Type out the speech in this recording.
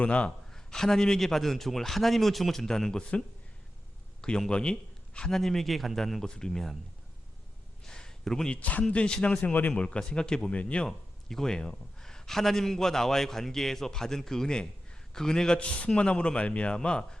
그러나 하나님에게 받은 은총을 하나님의 은총을 준다는 것은 그 영광이 하나님에게 간다는 것을 의미합니다. 여러분, 이 참된 신앙생활이 뭘까 생각해 보면요, 이거예요. 하나님과 나와의 관계에서 받은 그 은혜, 그 은혜가 충만함으로 말미암아.